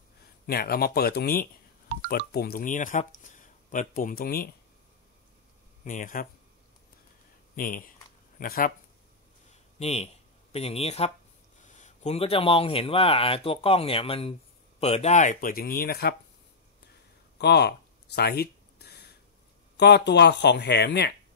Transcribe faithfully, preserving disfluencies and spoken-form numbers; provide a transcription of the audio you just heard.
เนี่ยเรามาเปิดตรงนี้ เปิดปุ่มตรงนี้นะครับ เปิดปุ่มตรงนี้ นี่ครับ นี่นะครับ นี่เป็นอย่างนี้ครับ คุณก็จะมองเห็นว่าตัวกล้องเนี่ยมันเปิดได้เปิดอย่างนี้นะครับ ก็สาธิต ก็ตัวของแถมเนี่ย